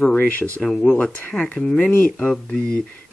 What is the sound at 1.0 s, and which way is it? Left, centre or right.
Speech, centre.